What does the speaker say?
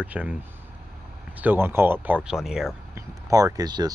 And still going to call it Parks on the Air. Park is just